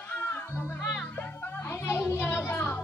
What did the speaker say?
Ay, nahihiya daw.